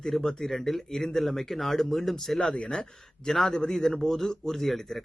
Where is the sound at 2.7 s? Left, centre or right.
Centre.